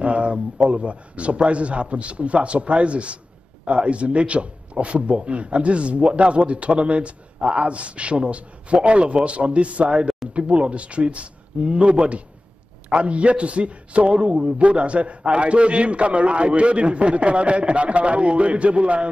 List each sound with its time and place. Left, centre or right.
0.0 s a man's voice: right